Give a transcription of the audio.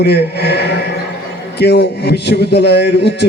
কেউ বিশ্ববিদ্যালয়ের উচ্চ।